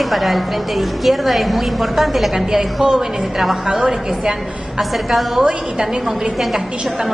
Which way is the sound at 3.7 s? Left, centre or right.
Centre.